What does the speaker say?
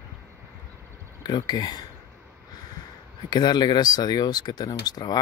Creo que hay que darle gracias a Dios que tenemos trabajo.